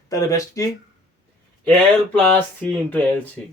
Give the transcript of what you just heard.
তাহলে বেস্ট কি? L plus C into LC.